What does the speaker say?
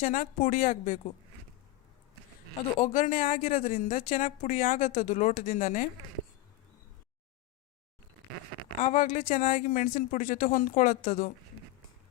ಚೆನ್ನಾಗಿ ಪುಡಿ ಆಗಬೇಕು. ಅದು ಒಗ್ಗರಣೆ ಆಗಿರೋದ್ರಿಂದ ಚೆನ್ನಾಗಿ ಪುಡಿ ಆಗತ್ತದು ಲೋಟದಿಂದನೇ. ಆವಾಗಲೇ ಚೆನ್ನಾಗಿ ಮೆಣಸಿನ ಪುಡಿ ಜೊತೆ ಹೊಂದ್ಕೊಳ್ಳುತ್ತದು.